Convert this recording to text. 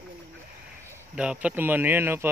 Dapat naman yan, no?